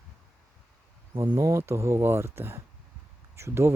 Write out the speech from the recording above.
Воно того варте. Чудове.